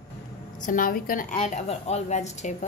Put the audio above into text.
So now we're gonna add our all vegetables.